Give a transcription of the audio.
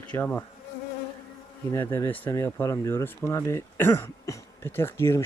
Ama yine de besleme yapalım diyoruz. Buna bir petek girmiş.